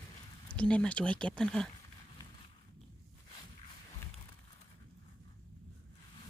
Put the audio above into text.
ยิ่งได้มาช่วยเก็บกันค่ะ